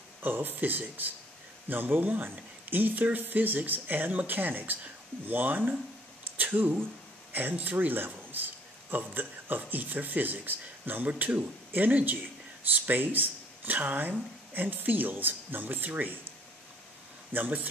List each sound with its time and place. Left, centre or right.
0.2 s speech: right
17.3 s speech: right